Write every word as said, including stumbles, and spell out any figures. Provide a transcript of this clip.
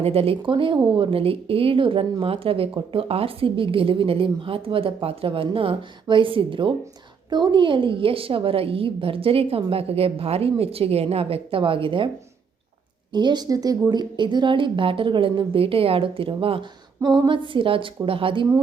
ಪಂದ್ಯದಲ್ಲಿ ಕೊನೆ ಓವರ್ನಲ್ಲಿ ಏಳು ರನ್ ಮಾತ್ರವೇ ಕೊಟ್ಟು R C B ಗೆಲುವಿನಲ್ಲಿ ಮಹತ್ವದ ಪಾತ್ರವನ್ನು ವಹಿಸಿದ್ರು. ಟೂರ್ನಿಯಲ್ಲಿ ಯಶ್ ಅವರ ಈ ಭರ್ಜರಿ ಕಮ್ಬ್ಯಾಕ್ಗೆ ಭಾರೀ ಮೆಚ್ಚುಗೆಯನ್ನು ವ್ಯಕ್ತವಾಗಿದೆ. ಯಶ್ ಜೊತೆಗೂಡಿ ಎದುರಾಳಿ ಬ್ಯಾಟರ್ಗಳನ್ನು ಬೇಟೆಯಾಡುತ್ತಿರುವ ಮೊಹಮ್ಮದ್ ಸಿರಾಜ್ ಕೂಡ ಹದಿಮೂರು.